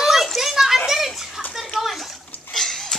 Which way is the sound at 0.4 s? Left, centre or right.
Centre.